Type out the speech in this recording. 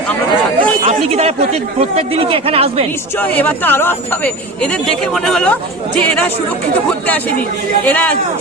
আমরা তো আপনি কি তাহলে প্রত্যেক দিনই কি এখানে আসবেন? নিশ্চয়ই, এবার তো আরো আসতে হবে। এদের দেখে মনে হলো যে এরা সুরক্ষিত করতে আসেনি, এরা।